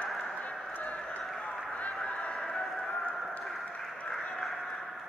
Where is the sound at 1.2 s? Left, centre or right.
Centre.